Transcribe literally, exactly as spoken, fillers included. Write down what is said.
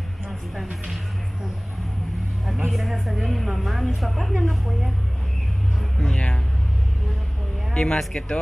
Bastante, bastante. Aquí, gracias a Dios, mi mamá, mis papás me han apoyado. Ya. Me han apoyado. Y más que todo.